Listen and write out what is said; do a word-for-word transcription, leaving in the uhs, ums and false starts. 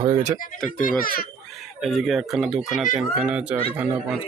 হয়ে গেছে, দেখতেই পাচ্ছ। এদিকে একখানা, দুখানা, তিনখানা, চারখানা, পাঁচ।